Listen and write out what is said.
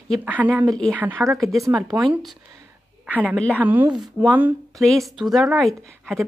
يبقى هنعمل إيه؟ هنحرك ال decimal point، هنعمل لها move one place to the right. هتبقى.